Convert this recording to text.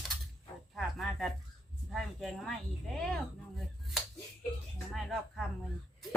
เปิดภาพมากัสิพากันแกงหน่อไม้อีกแล้วพี่น้องเลย แกงหน่อไม้รอบค่ำมื้อนี้